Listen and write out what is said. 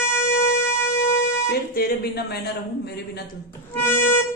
फिर तेरे बिना मैं ना रहूं मेरे बिना तू।